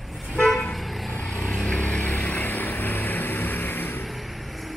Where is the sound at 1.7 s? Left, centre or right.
Left.